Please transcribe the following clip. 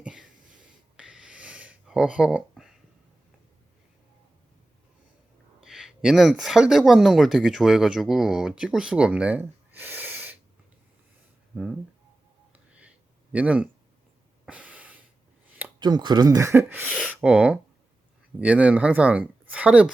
허허. 얘는 살 대고 앉는 걸 되게 좋아해가지고 찍을 수가 없네. 음? 얘는 좀 그런데. 얘는 항상 살에.